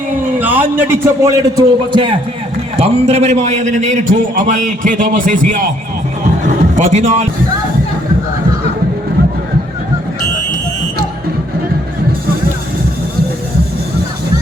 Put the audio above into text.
ആഞ്ഞടിച്ച ball എടുത്തു, പക്ഷേ തന്ത്രപരമായി അതിനെ നേരിട്ടു അമൽ കെ തോമസ് ഏസിയ. 14.